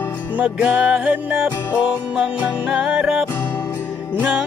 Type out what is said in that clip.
Maghahanap o mangangarap ng